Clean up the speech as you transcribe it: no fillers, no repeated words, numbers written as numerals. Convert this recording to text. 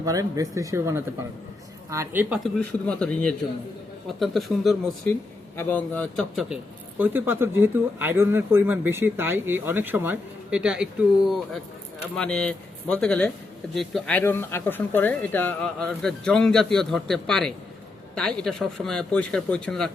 পারেন, ব্রেসলেট হিসেবে বানাতে পারেন। আর এই পাথরগুলি শুধুমাত্র রিংয়ের জন্য অত্যন্ত সুন্দর, মসৃণ এবং চকচকে। কোহিনূর পাথর যেহেতু আয়রনের পরিমাণ বেশি, তাই এই অনেক সময় এটা একটু মানে বলতে গেলে যে একটু আয়রন আকর্ষণ করে, এটা একটা জং জাতীয় ধরতে পারে। তাই এটা সবসময় পরিষ্কার পরিচ্ছন্ন রাখতে।